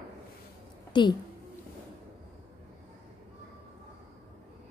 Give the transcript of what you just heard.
T.